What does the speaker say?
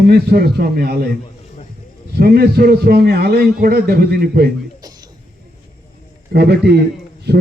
సోమేశ్వర స్వామి ఆలయం, సోమేశ్వర స్వామి ఆలయం కూడా దెబ్బతినిపోయింది. కాబట్టి.